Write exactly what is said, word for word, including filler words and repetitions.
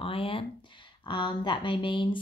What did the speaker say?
I am. Um, that may mean